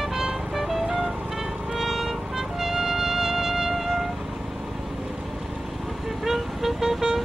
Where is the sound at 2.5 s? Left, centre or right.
Centre.